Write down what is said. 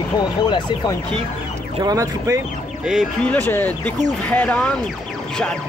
Contrôles assez funky. J'ai vraiment trippé. Et puis là, je découvre Head On. J'adore.